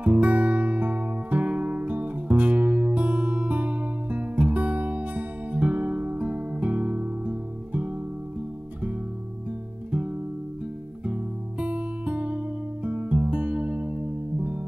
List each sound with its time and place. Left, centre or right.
0.0 s music: right
9.8 s guitar: right
11.1 s music: right